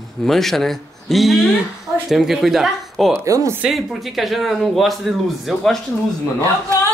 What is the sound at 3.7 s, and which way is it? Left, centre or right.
Speech, centre.